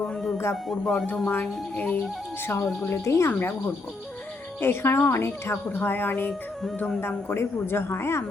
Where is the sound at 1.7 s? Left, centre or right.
Left.